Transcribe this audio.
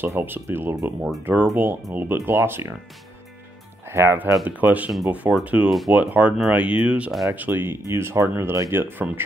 So helps it be a little bit more durable and a little bit glossier. I have had the question before too of what hardener I use. I actually use hardener that I get from